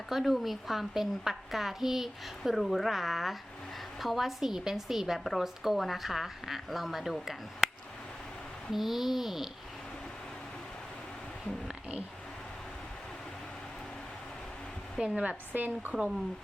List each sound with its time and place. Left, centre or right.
0.1 s a woman's voice: centre
8.7 s a woman's voice: centre
15.1 s a woman's voice: right
15.5 s speech: right